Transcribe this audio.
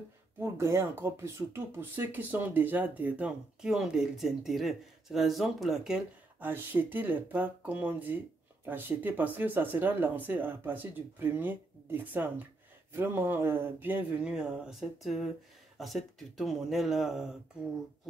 Pour gagner encore plus, surtout pour ceux qui sont déjà dedans, qui ont des intérêts. C'est la raison pour laquelle acheter les packs, comme on dit, acheter parce que ça sera lancé à partir du 1er décembre. Vraiment, bienvenue à cette crypto-monnaie-là pour